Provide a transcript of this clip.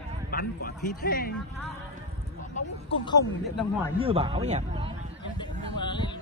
Bắn quả khí thế. Bóng cũng không nhận ra ngoài như bảo nhỉ.